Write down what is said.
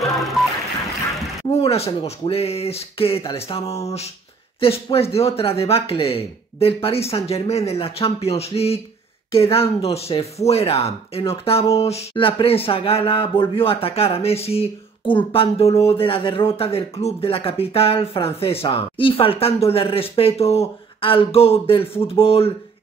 Muy buenas amigos culés, ¿qué tal estamos? Después de otra debacle del Paris Saint-Germain en la Champions League, quedándose fuera en octavos, la prensa gala volvió a atacar a Messi, culpándolo de la derrota del club de la capital francesa y faltando de respeto al GOAT del fútbol,